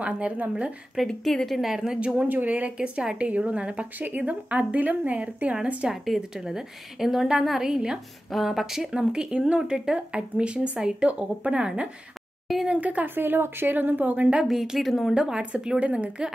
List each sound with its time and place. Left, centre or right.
0.0 s speech: right
1.0 s speech: centre
1.7 s a woman's voice: centre
2.0 s speech: right
6.3 s a woman's voice: centre
8.3 s speech: centre
8.9 s a woman's voice: centre
11.1 s speech: right
13.1 s a woman's voice: right
14.4 s speech: centre
15.1 s a woman's voice: centre